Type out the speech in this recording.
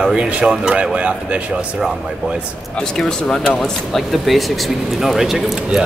We're going to show them the right way after they show us the wrong way, boys. Just give us the rundown. What's the basics we need to know, right, Jacob? Yeah.